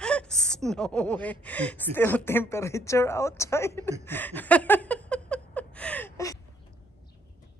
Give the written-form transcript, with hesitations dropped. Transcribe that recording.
Snowy. Still temperature outside.